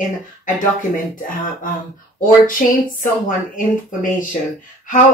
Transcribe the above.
In a document or change someone information.